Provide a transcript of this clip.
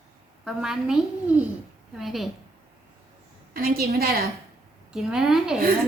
ประมาณนี้ใช่ไหมพี่ อันนั้นกินไม่ได้เหรอ กินไม่ได้